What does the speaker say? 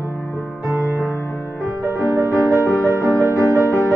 (no speech)